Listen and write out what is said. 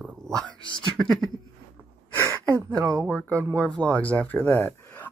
A live stream. And then I'll work on more vlogs after that.